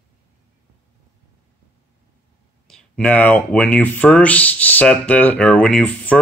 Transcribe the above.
Now, when you first set the, or when you